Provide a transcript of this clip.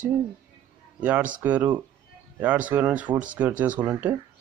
Yard square, yard square నుంచి foot square చేసుకోవాలంటే.